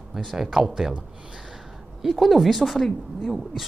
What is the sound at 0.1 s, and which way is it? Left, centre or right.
Speech, centre.